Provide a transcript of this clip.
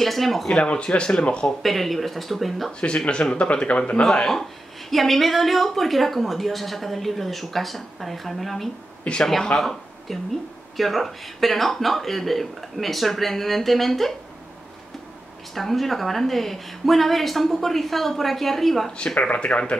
Se le mojó. Y la mochila se le mojó. Pero el libro está estupendo. Sí, no se nota prácticamente nada, ¿eh? Y a mí me dolió porque era como, Dios, ha sacado el libro de su casa para dejármelo a mí. Y se ha mojado. Dios mío, qué horror. Pero no, sorprendentemente está como si lo acabaran de... Bueno, a ver, está un poco rizado por aquí arriba. Sí, pero prácticamente